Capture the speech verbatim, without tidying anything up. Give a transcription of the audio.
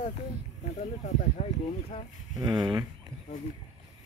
আছে, কাঁঠালে পাতা খায়, গম খায়। হুম। সবই।